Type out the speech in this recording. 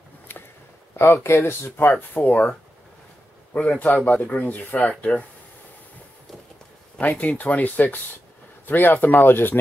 Okay, this is part 4. We're going to talk about the Green's refractor. 1926, three ophthalmologists